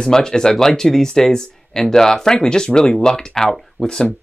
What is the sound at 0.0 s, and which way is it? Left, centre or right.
Speech, centre.